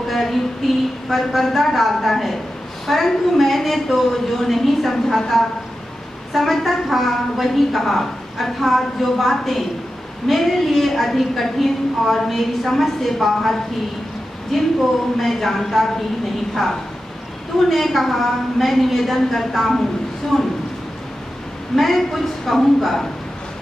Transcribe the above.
होकर युक्ति पर पर्दा डालता है, परंतु मैंने तो जो नहीं समझता था वही कहा, अर्थात जो बातें मेरे लिए अधिक कठिन और मेरी समझ से बाहर थी, जिनको मैं जानता भी नहीं था। तूने कहा, मैं निवेदन करता हूँ, सुन, मैं कुछ कहूँगा।